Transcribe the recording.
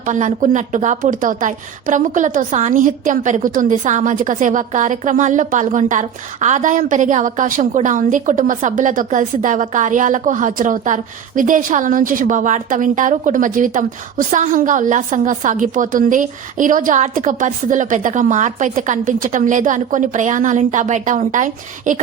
పనులు అనుకున్నట్టుగా పూర్తవుతాయి. ప్రముఖులతో సాన్నిహిత్యం పెరుగుతుంది. సామాజిక సేవా కార్యక్రమాల్లో పాల్గొంటారు. ఆదాయం పెరిగే అవకాశం కూడా ఉంది. కుటుంబ సభ్యులతో కలిసి దైవ కార్యాలకు హాజరవుతారు. విదేశాల నుంచి శుభవార్త వింటారు. కుటుంబ జీవితం ఉత్సాహంగా ఉల్లాసంగా సాగిపోతుంది. ఈ రోజు ఆర్థిక పరిస్థితుల్లో పెద్దగా మార్పు అయితే కనిపించటం లేదు. అనుకోని ప్రయాణాలు ఇంటా బయట ఉంటాయి. ఇక.